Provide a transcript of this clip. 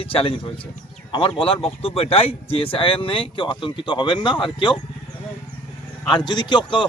Challenge হয়েছে। আমার বলার বক্তব্য এটাই যে এসআইআর নিয়ে কেউ আতঙ্কিত হবেন না, আর যদি কেউ